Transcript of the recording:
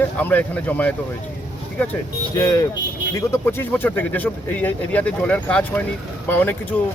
আমরা এখানে জমায়েত হয়েছি, ঠিক আছে, যে বিগত 25 বছর থেকে যেসব এই এরিয়াতে জলের কাজ হয়নি বা অনেক কিছু।